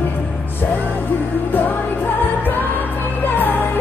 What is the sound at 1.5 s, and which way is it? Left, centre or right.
Music, left.